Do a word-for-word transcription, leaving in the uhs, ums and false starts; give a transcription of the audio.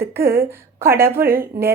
கடவுள்.